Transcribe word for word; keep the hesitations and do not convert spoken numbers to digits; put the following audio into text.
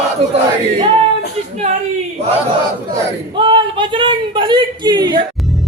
राम कृष्ण हरी, बोल बजरंग बली की.